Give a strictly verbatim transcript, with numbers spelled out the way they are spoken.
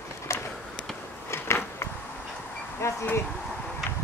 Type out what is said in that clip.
Casi.